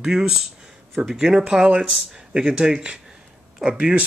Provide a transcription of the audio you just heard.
Abuse for beginner pilots. It can take abuse.